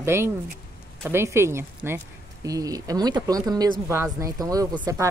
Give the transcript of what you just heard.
Tá bem feinha, né? E é muita planta no mesmo vaso, né? Então eu vou separar.